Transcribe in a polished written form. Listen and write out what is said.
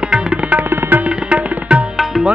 (no speech)